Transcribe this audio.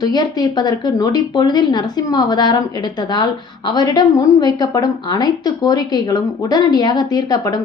துயர் தீர்ப்பதற்கு நொடி பொழுதில் நரசிம்ம அவதாரம் எடுத்ததால் அவரிடம் முன் வைக்கப்படும் அனைத்து கோரிக்கைகளும் உடனடியாக தீர்க்கப்படும்.